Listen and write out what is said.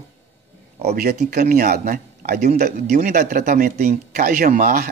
Objeto encaminhado, né? Aí de unidade de tratamento em Cajamar,